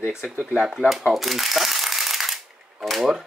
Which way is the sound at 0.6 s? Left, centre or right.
Centre.